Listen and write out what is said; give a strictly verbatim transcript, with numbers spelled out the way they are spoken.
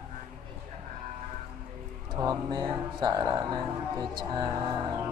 ធម្មំសរណង្គច្ឆា។